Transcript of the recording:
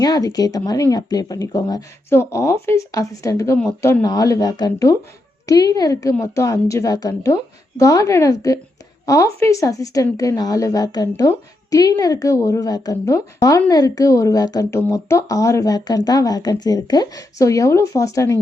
அதுக்கேற்ற மாதிரி நீங்கள் அப்ளை பண்ணிக்கோங்க. ஸோ ஆஃபீஸ் அசிஸ்டண்ட்டுக்கு மொத்தம் 4 வேக்கண்ட்டும், க்ளீனருக்கு மொத்தம் 5 வேக்கண்ட்டும், கார்டனருக்கு ஆஃபீஸ் அசிஸ்டண்ட்க்கு 4 வேக்கண்ட்டும், க்ளீனருக்கு ஒரு வேக்கண்ட்டும், கார்டனருக்கு ஒரு வேக்கண்ட்டும், மொத்தம் 6 வேக்கண்ட் தான் வேக்கன்சி இருக்குது. ஸோ எவ்வளோ ஃபாஸ்ட்டாக நீங்கள்